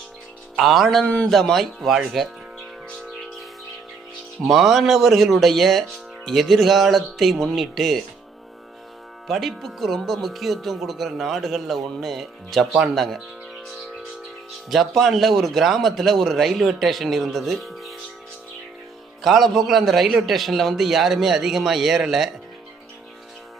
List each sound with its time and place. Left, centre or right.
0.6 s speech: centre
1.0 s speech: centre
1.3 s speech: centre
4.4 s speech: centre
9.2 s speech: centre
14.7 s speech: centre
19.2 s speech: centre